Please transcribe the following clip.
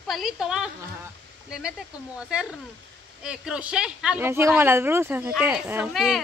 Palito va. Ajá. Le mete como hacer crochet, algo así como las blusas, ¿qué? Eso.